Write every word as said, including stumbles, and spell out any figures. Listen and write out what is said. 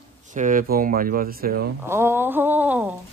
새해 복 많이 받으세요. 어허.